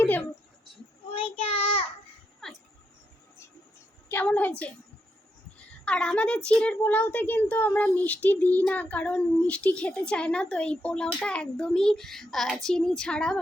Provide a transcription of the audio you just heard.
দেবো। আচ্ছা, কেমন হয়েছে? আর আমাদের চিড়ের পোলাওতে কিন্তু আমরা মিষ্টি দিই না, কারণ মিষ্টি খেতে চায় না, তো এই পোলাওটা একদমই চিনি ছাড়া।